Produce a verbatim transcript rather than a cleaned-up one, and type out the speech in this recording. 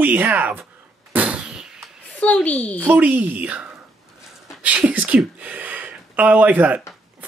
We have Floaty. Floaty. She's cute. I like that.